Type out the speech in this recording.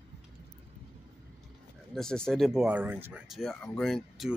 And this is edible arrangement. Yeah, I'm going to